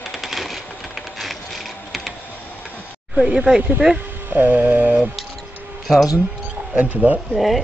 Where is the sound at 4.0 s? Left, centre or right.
Right.